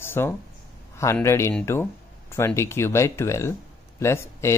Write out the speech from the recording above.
So 100 into 20 q by 12 plus.